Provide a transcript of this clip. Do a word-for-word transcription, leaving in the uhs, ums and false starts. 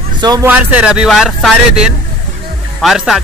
सोमवार से रविवार सारे दिन और।